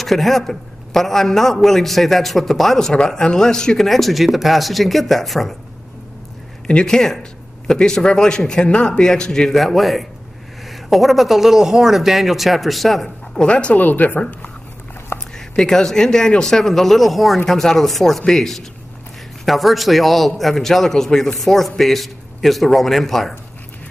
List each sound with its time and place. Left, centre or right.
0.0 s a man's voice: centre
6.7 s a man's voice: centre
13.3 s speech: centre
13.7 s speech: left
15.5 s a man's voice: centre